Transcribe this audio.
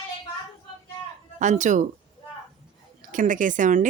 అంచు కిందకేసామండి.